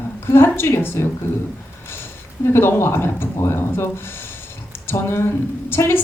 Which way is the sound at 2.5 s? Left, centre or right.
Left.